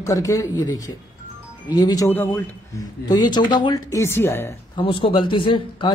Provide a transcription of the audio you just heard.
करके ये देखिए, ये भी 14 वोल्ट, तो ये 14 वोल्ट एसी आया है। हम उसको गलती से कहाँ।